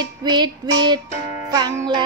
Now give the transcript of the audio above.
วิดวิดฟังแล้ว